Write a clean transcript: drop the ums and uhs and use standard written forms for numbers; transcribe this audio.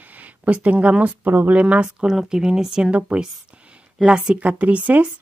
pues tengamos problemas con lo que viene siendo pues las cicatrices.